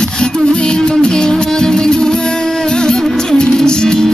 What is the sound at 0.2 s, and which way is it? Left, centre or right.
Music, centre.